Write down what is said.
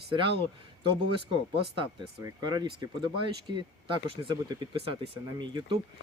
Серіалу, то обов'язково поставте свої королівські подобаєчки. Також не забудьте підписатися на мій YouTube.